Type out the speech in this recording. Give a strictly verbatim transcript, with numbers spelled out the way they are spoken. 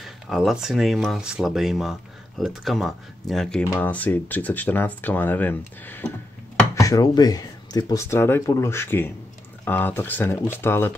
A lacinejma, slabejma ledkama, nějakejma asi třicet čtrnáctkama, nevím. Šrouby, ty postrádají podložky a tak se neustále.